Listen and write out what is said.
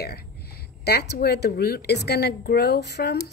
That's where the root is gonna grow from.